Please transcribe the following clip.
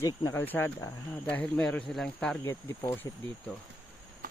Na kalsada dahil meron silang target deposit dito.